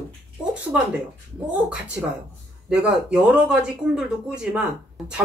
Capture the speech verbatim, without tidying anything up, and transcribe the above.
꼭 수반돼요. 꼭 같이 가요. 내가 여러 가지 꿈들도 꾸지만.